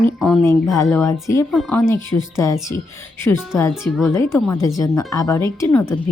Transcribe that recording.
আমি অনেক ভালো আছি এবং অনেক সুস্থ আছি। সুস্থ আছি বলেই তোমাদের জন্য আবার একটি নতুন।